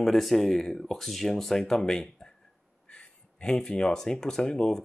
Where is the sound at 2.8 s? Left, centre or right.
Left.